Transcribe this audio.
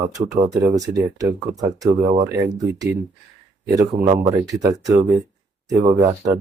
ছোট হাতের ABCD একটা অক্ষর থাকতে হবে, আবার 1 2 3 এরকম নাম্বার একটি থাকতে হবে। তো এভাবে 8টা।